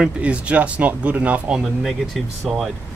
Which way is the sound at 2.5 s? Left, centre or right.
Centre.